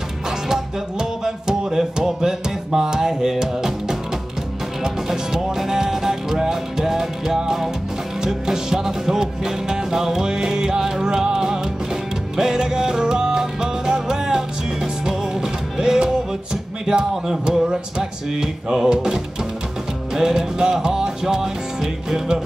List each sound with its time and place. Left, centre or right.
0.5 s music: centre
4.8 s music: centre